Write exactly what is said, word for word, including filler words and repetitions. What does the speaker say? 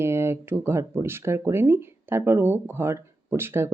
একটু ঘর পরিষ্কার করে নিই, তারপর ও ঘর পরিষ্কার।